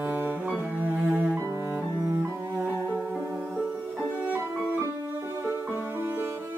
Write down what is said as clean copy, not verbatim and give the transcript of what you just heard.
(no speech)